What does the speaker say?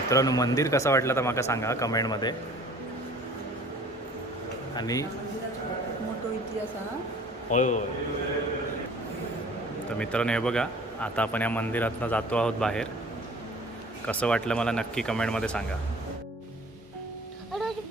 मित्रांनो, मंदिर कसं वाटलं तर माका सांगा कमेंटमध्ये. आणि मोठो इतिहास हा. होय. तर मित्रांनो, हे बघा, आता आपण या मंदिरातनं जातो आहोत बाहेर. कसं वाटलं मला नक्की कमेंटमध्ये सांगा.